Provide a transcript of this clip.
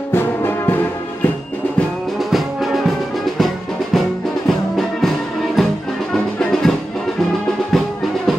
(no speech)